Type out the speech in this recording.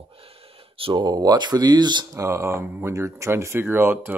So watch for these when you're trying to figure out